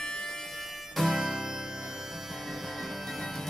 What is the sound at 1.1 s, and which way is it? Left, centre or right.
Harmonica, centre.